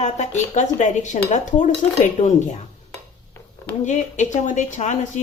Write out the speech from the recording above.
आता एकाच डायरेक्शनला थोडंसं फेटून घ्या, म्हणजे याच्यामध्ये छान अशी.